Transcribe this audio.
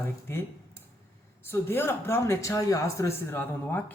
ವ್ಯಕ್ತಿ. ಸೊ ದೇವರು ಅಬ್ರಾಹ್ಮನ್ ಹೆಚ್ಚಾಗಿ ಆಶೀರ್ವದಿಸಿದ್ರು. ಅದೊಂದು ವಾಕ್ಯ.